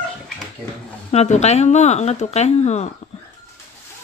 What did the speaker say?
Ngà tụ cái không bỏ, ngà tụ cái không họ.